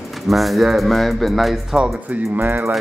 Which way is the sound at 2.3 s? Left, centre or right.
Right.